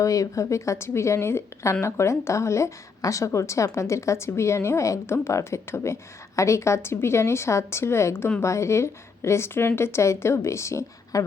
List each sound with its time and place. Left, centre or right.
0.0 s a woman's voice: left